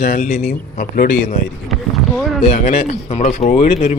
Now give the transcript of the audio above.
ചാനലിൽ ഇനിയും അപ്ലോഡ് ചെയ്യുന്നതായിരിക്കും. അങ്ങനെ നമ്മുടെ ഫ്രോയിഡിനൊരു.